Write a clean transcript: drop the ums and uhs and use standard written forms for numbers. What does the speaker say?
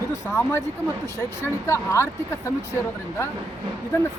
ಇದು ಸಾಮಾಜಿಕ ಮತ್ತು ಶೈಕ್ಷಣಿಕ ಆರ್ಥಿಕ ಸಮೀಕ್ಷೆ ಇರೋದ್ರಿಂದ ಇದನ್ನು.